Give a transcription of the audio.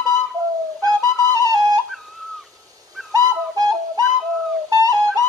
(no speech)